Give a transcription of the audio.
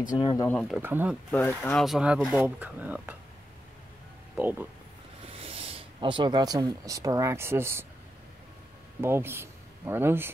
In there, don't know if they'll come up, but I also have a bulb coming up. Bulb. Also got some Sparaxis bulbs. Are those?